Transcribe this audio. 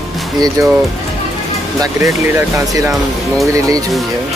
ये जो the great leader Kanshiram movie release हुई है।